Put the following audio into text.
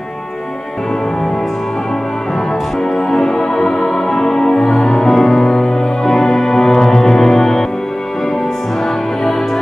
(no speech)